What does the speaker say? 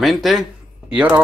Y ahora